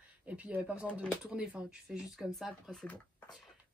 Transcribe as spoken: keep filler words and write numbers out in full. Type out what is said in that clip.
Et puis, euh, pas besoin de tourner, enfin tu fais juste comme ça, après c'est bon.